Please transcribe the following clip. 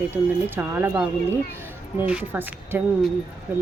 అయితే ఉందండి, చాలా బాగుంది. నేనైతే ఫస్ట్ టైం.